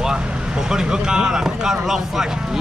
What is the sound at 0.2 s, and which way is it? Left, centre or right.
Speech, right.